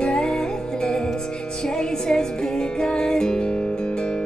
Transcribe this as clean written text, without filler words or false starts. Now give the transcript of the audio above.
Breathless chase has begun.